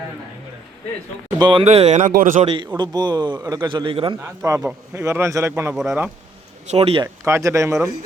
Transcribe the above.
இப்போ வந்து எனக்கு ஒரு சோடி உடுப்பு எடுக்க சொல்லிக்கிறேன். பார்ப்போம், இவர் தான் செலக்ட் பண்ண போகிறாராம். சோடியை காய்ச்ச டைம் வரும்.